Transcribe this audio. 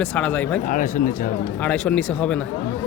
ছাড়া যায় ভাই? 250-র নিচে হবে না। 250-র নিচে হবে না।